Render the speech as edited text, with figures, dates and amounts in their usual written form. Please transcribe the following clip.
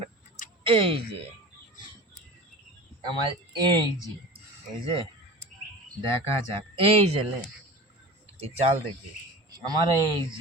এই যে আমার, এই যে, এই যে দেখা যাক, এই যে লে, এই চাল দেখি আমার, এই যে।